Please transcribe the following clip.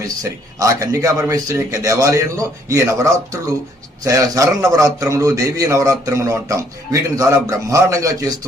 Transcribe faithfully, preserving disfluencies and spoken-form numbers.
పరమేశ్వరి. ఆ కన్యకా పరమేశ్వరి యొక్క దేవాలయంలో ఈ నవరాత్రులు శ- శరన్నవరాత్రములు, దేవీ నవరాత్రములు అంటాం. వీటిని చాలా బ్రహ్మాండంగా చేస్తూ.